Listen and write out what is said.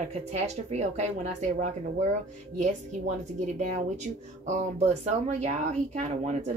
A catastrophe, okay? When I said rocking the world, yes, he wanted to get it down with you. But some of y'all, he kind of wanted to